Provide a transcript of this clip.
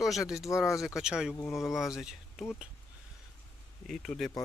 Теж десь два рази качаю, бо воно вилазить тут і туди.